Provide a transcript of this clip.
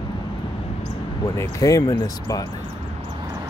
When they came in this spot,